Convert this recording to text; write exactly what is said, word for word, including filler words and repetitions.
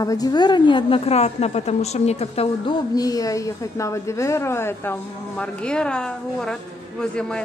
Вадиверо неоднократно, потому что мне как-то удобнее ехать на Вадиверо. Это Маргера город возле моей.